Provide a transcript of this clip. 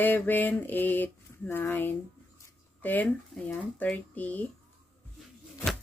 7, 8, 9, 10. Ayan, 30.